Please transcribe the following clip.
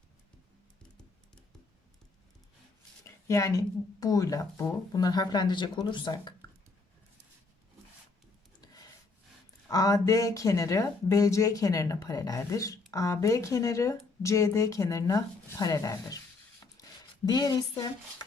Yani buyla bu. Bunları harflendirecek olursak AD kenarı BC kenarına paraleldir. AB kenarı CD kenarına paraleldir. Diğeri ise